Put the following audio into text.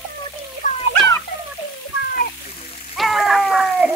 2, 3, 4, 1, 2, 3, 4.